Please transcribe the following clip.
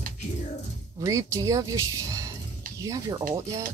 Reap, do you have your ult yet?